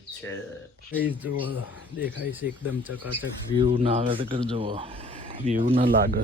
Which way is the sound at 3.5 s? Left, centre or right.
Centre.